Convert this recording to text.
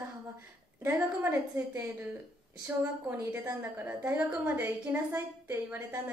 母は大学までついている小学校に入れたんだから大学まで行きなさいって言われたんだ。